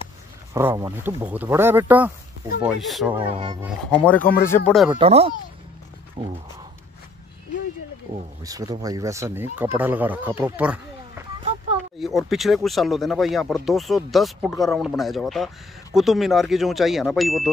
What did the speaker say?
रावण ये तो बहुत बड़ा है बेटा। ओ भाई साहब हमारे कमरे से बड़ा है बेटा ना। ओ इसमें तो भाई वैसा नहीं कपड़ा लगा रखा प्रॉपर। और पिछले कुछ सालों थे ना भाई यहाँ पर 210 फुट का रावण बनाया जाता था। कुतुब मीनार की जो ऊंचाई है ना भाई वो।